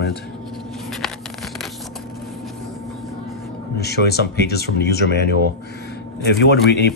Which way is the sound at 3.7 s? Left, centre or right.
Left.